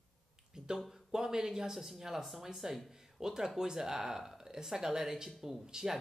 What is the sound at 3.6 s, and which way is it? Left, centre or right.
Speech, centre.